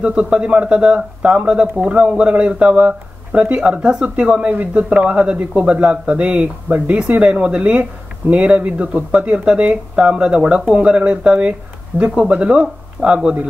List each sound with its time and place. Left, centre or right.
0.0 s speech: centre
11.9 s speech: right
12.4 s speech: centre